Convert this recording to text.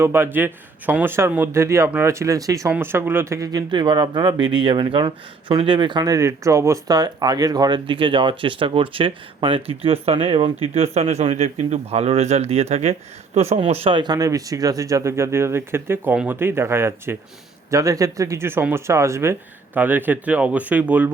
বা যে সমস্যার মধ্যে দিয়ে আপনারা ছিলেন সেই সমস্যাগুলো থেকে কিন্তু এবার আপনারা বেরিয়ে যাবেন। কারণ শনিদেব এখানে রেট্রো অবস্থায় আগের ঘরের দিকে যাওয়ার চেষ্টা করছে, মানে তৃতীয় স্থানে, এবং তৃতীয় স্থানে শনিদেব কিন্তু ভালো রেজাল্ট দিয়ে থাকে। তো সমস্যা এখানে বৃশ্চিক রাশির জাতক জাতিকাদের ক্ষেত্রে কম হতেই দেখা যাচ্ছে। যাদের ক্ষেত্রে কিছু সমস্যা আসবে তাদের ক্ষেত্রে অবশ্যই বলবো।